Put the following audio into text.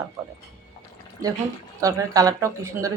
তারপরে দেখুন তরকারির কালারটাও কী সুন্দর।